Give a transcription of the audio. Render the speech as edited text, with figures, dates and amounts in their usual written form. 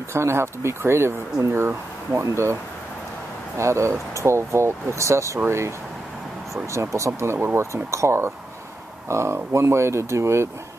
You kind of have to be creative when you're wanting to add a 12-volt accessory, for example, something that would work in a car. One way to do it